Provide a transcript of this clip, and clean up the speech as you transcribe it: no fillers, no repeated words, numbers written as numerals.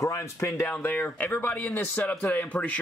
Grimes pinned down there. Everybody in this setup today, I'm pretty sure,